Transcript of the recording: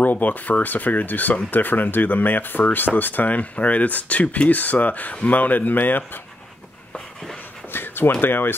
Rule book first. I figured I'd do something different and do the map first this time. Alright, it's two-piece mounted map. It's one thing I always